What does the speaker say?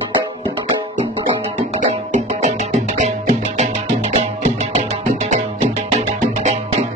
(no speech)